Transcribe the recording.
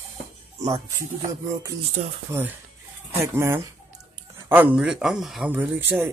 My computer got broken and stuff, but heck, man, I'm really excited.